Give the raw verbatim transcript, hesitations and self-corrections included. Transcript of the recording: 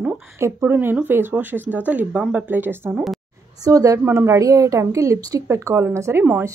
ఎప్పుడు నేను face wash చేసిన తర్వాత lip balm apply చేస్తాను, సో that మనం రెడీ అయ్యే టైంకి లిప్స్టిక్ పెట్టుకోవాలన్నా సరే మాయిశ్చ.